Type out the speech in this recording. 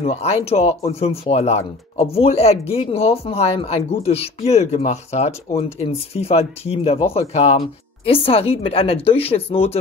Nur ein Tor und 5 Vorlagen. Obwohl er gegen Hoffenheim ein gutes Spiel gemacht hat und ins FIFA-Team der Woche kam, ist Harit mit einer Durchschnittsnote